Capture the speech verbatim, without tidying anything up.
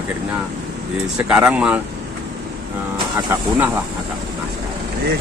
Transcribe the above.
Akhirnya sekarang mal, eh, agak punah lah, agak punah sekarang.